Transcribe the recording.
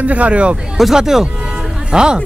से खा रहे हो आप? रोज खाते हो? हाँ।